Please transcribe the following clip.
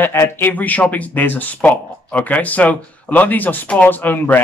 At every shopping, there's a Spar. Okay, so a lot of these are Spar's own brand.